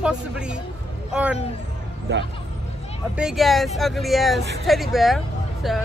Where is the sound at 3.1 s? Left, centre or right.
Centre.